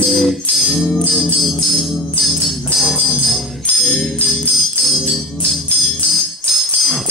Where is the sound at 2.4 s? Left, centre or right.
Centre.